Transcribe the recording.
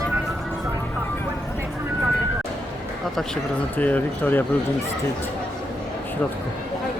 A tak się prezentuje Victoria Building Street w środku.